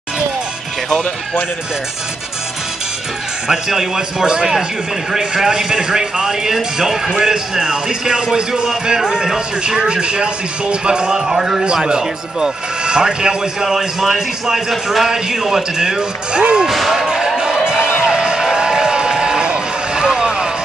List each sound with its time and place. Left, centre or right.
3.4 s speech: centre
9.8 s speech: right
16.6 s a sound: centre
17.4 s music: right